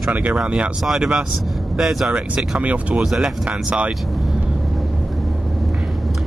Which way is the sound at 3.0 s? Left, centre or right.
Centre.